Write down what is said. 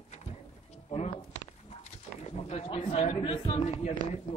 Onu muhtaç bir ayarlayayım da önündeki yerlerin hepsini.